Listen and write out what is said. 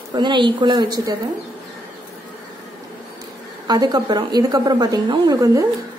வந்து நான் ஈக்குவலாக வச்சுட்டேன். இதுக்கப்புறம் பார்த்தீங்கன்னா உங்களுக்கு வந்து